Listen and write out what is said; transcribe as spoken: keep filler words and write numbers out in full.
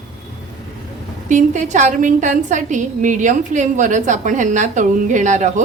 तीन ते चार मिनिटांसाठी मीडियम फ्लेमवरच आपण ह्यांना तळून घेणार आहोत.